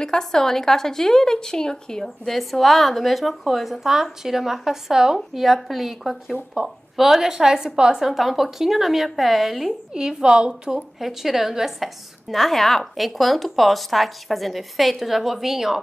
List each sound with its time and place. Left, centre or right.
0.0 s a woman's voice: centre
2.3 s a woman's voice: centre
8.0 s a woman's voice: centre
9.9 s a woman's voice: right
11.0 s a woman's voice: centre